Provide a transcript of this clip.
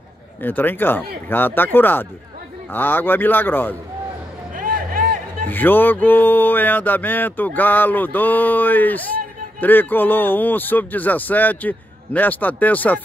Entra em campo, já está curado. A água é milagrosa. Jogo em andamento, Galo 2, Tricolor 1, Sub-17, nesta terça-feira.